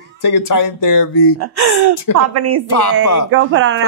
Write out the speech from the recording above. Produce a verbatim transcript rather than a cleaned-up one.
Take a Titan therapy. Pop an E C A. Pop up. Go put on an